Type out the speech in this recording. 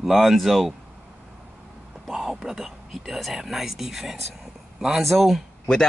Lonzo. The ball, brother. He does have nice defense. Lonzo. Without